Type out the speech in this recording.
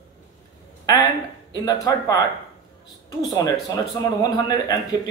And in the third part, two sonnets, sonnets number 150.